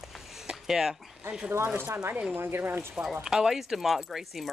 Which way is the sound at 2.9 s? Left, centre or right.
Centre.